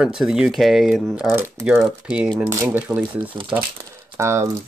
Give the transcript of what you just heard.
To the UK and our European and English releases and stuff.